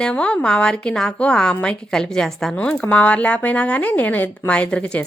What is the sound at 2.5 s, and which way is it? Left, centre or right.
A woman's voice, centre.